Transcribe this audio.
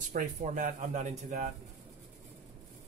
Spray format, I'm not into that.